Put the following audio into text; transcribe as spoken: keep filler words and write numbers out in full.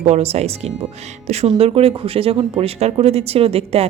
বড় সাইজ কিনবো। তো সুন্দর করে ঘষে যখন পরিষ্কার করে দিচ্ছিল, দেখতে।